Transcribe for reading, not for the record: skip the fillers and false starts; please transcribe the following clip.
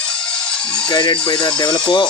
Guided by the developer.